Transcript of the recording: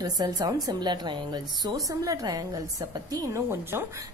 Results on similar triangles. So similar triangles பத்தி இன்னும் கொஞ்சம்.